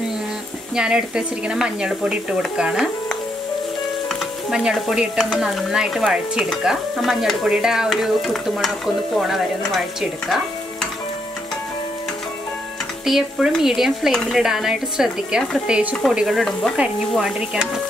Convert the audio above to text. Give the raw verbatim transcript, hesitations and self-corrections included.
ഞാൻ എടുത്ത് വെച്ചിരിക്കുന്ന മഞ്ഞൾപ്പൊടി ഇട്ട് കൊടുക്കുകയാണ്. മഞ്ഞൾപ്പൊടി ഇട്ടൊന്ന് നന്നായിട്ട് വഴറ്റിയെടുക്കുക. ആ മഞ്ഞൾപ്പൊടിയുടെ ആ ഒരു കുത്തുമണമൊക്കെ ഒന്ന് പോണ വരെ ഒന്ന് വഴറ്റിയെടുക്കുക. തീ എപ്പോഴും മീഡിയം ഫ്ലെയിമിലിടാനായിട്ട് ശ്രദ്ധിക്കുക. പ്രത്യേകിച്ച് പൊടികളിടുമ്പോൾ കരിഞ്ഞു പോകാണ്ടിരിക്കാൻ.